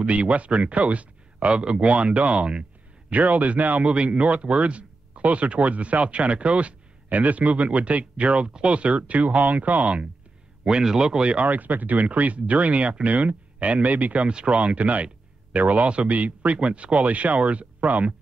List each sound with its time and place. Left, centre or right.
0.0 s speech: right
3.9 s speech: right
10.6 s a man's voice: centre
11.4 s speech: right
14.2 s speech: right
16.5 s speech: right